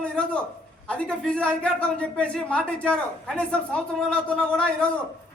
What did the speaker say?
ఈరోజు అధిక ఫీజు అరికడతామని చెప్పేసి మాట ఇచ్చారు. కనీసం సంవత్సరంలో అవుతున్నా కూడా ఈరోజు.